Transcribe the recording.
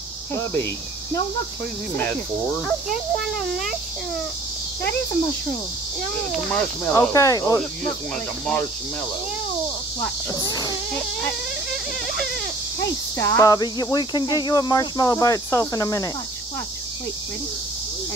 Hey. Bubby. No, look. What is he mad for? I just want a mushroom. That is a mushroom. No. It's a marshmallow. Okay. well, Oh, you just wanted a marshmallow. No. Watch. Hey, stop. Bobby, we can get you a marshmallow by itself in a minute. Watch, watch. Wait, ready?